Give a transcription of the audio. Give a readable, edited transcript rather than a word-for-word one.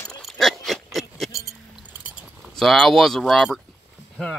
So how was it, Robert?